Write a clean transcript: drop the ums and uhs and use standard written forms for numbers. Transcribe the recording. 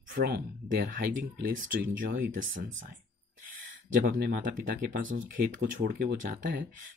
From their hiding place to enjoy the sunshine. जब अपने माता पिता के पास उस खेत को छोड़ के वो जाता है।